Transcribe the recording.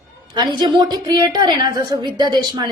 आणि जे मोठे क्रिएटर आहे ना, जसं विद्या देशमाने.